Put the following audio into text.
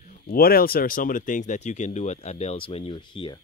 What else are some of the things that you can do at Adelle's when you're here?